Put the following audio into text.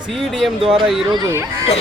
సిఈడిఎం ద్వారా ఈరోజు